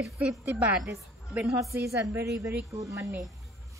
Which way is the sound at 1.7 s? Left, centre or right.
Right.